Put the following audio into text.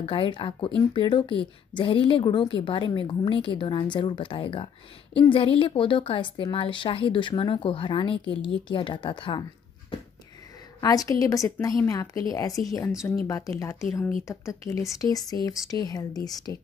Guide आपको इन पेड़ों के जहरीले गुणों के बारे में घूमने के दौरान ज़रूर बताएगा। इन जहरीले पौधों का इस्तेमाल शाही दुश्मनों को हराने के लिए किया जाता था। आज के लिए बस इतना ही। मैं आपके लिए ऐसी ही अनसुनी बातें लाती रहूँगी। तब तक के लिए stay safe, stay healthy, stay।